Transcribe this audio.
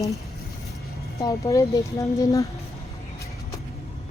তারপরে দেখলাম যে না।